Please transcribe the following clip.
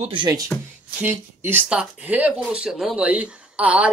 Gente, que está revolucionando aí a área.